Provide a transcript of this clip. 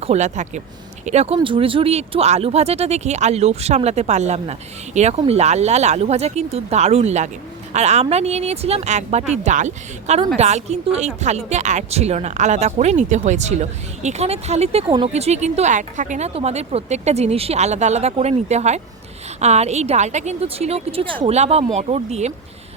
খোলা থাকে। এরকম ঝুড়ি ঝুড়ি একটু আলু ভাজাটা দেখে আর লোভ সামলাতে পারলাম না। এরকম লাল লাল আলু ভাজা কিন্তু দারুণ লাগে। আর আমরা নিয়ে নিয়েছিলাম এক বাটি ডাল, কারণ ডাল কিন্তু এই থালিতে অ্যাড ছিল না, আলাদা করে নিতে হয়েছিল। এখানে থালিতে কোনো কিছুই কিন্তু অ্যাড থাকে না, তোমাদের প্রত্যেকটা জিনিসই আলাদা আলাদা করে নিতে হয়। আর এই ডালটা কিন্তু ছিল কিছু ছোলা বা মটর দিয়ে।